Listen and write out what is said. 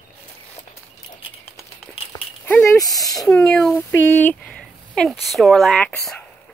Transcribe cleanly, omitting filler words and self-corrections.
Hello, Snoopy and Snorlax.